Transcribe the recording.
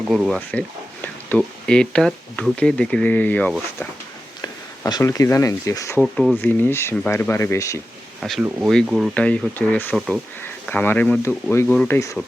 গরু আছে, তো এটা ঢুকে দেখে দেখে এই অবস্থা। আসলে কি জানেন, যে ছোট জিনিস বারে বারে বেশি। আসলে ওই গরুটাই হচ্ছে ছোট, খামারের মধ্যে ওই গরুটাই ছোট।